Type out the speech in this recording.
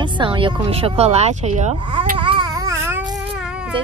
E eu comi chocolate aí, ó.